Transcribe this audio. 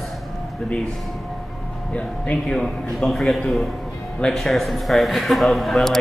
With these. Yeah, thank you. And don't forget to like, share, subscribe, hit the bell.